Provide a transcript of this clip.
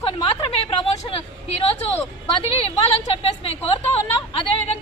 మాత్రమే ప్రమోషన్ ఈ రోజు బదిలీ ఇవ్వాలని చెప్పేసి మేము కోరుతా ఉన్నాం. అదేవిధంగా.